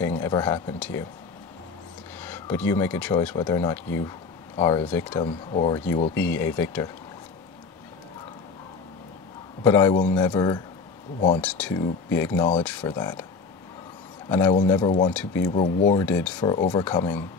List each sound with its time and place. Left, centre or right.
0.0 s speech: centre
2.1 s speech: centre
9.6 s a man's voice: centre
11.4 s speech: centre
15.0 s speech: centre